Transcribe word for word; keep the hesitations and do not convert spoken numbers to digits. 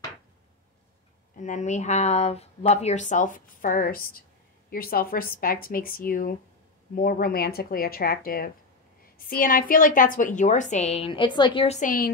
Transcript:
And then we have love yourself first. Your self-respect makes you more romantically attractive. See, and I feel like that's what you're saying. It's like you're saying,